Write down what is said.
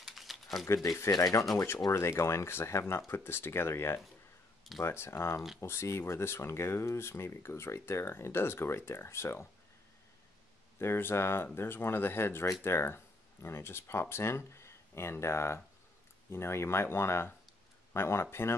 How good they fit. I don't know which order they go in because I have not put this together yet. But we'll see where this one goes. Maybe it goes right there. It does go right there. So there's one of the heads right there, and it just pops in. And you know, you might wanna pin them.